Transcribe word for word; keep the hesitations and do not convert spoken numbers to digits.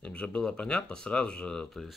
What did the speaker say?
Им же было понятно сразу же, то есть.